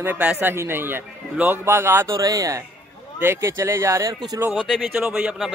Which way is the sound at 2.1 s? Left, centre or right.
Right.